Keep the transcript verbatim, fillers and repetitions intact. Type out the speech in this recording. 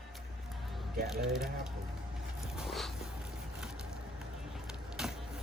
แกะเลยนะครับผม